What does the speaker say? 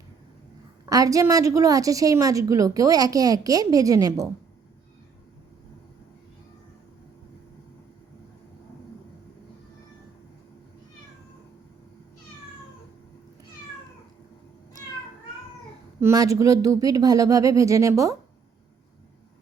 আর যে মাছগুলো আছে সেই মাছগুলোকেও একে একে ভেজে নেব। মাছগুলো দু পিঠ ভালোভাবে ভেজে নেব।